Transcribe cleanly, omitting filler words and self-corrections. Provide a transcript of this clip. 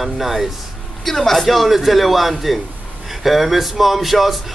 Nice. I can only tell you one thing. Hey, Miss Mumptious,